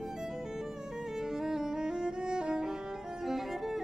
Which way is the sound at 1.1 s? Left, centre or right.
Centre.